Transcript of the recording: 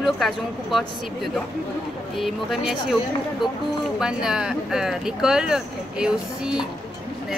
Lokazion pou partisip dedan. E mo remersie boukou, boukou bann lekol e osi